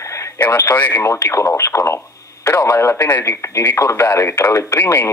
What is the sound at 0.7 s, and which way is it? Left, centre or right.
Speech, left.